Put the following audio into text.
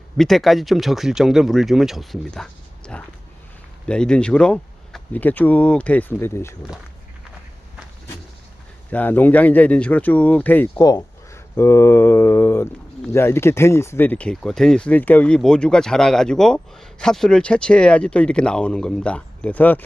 밑에까지 좀 적실 정도로 물을 주면 좋습니다. 자, 이런 식으로 이렇게 쭉 돼 있습니다. 이런 식으로. 자, 농장이 이제 이런 식으로 쭉 돼 있고, 자, 이렇게 데니스도 이렇게 있고, 데니스도 이렇게 이 모주가 자라가지고 삽수를 채취해야지 또 이렇게 나오는 겁니다. 그래서